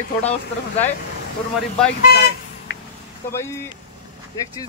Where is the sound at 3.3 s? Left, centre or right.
Centre.